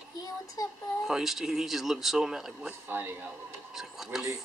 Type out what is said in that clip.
Yeah, what's up, bro? Oh, he just looked so mad. Like, what? He's finding out what it is. He's like, what the Willie.